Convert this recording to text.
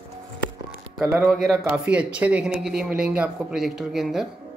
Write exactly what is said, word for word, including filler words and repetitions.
Colour वगैरह काफ़ी अच्छे देखने के लिए मिलेंगे आपको प्रोजेक्टर के अंदर।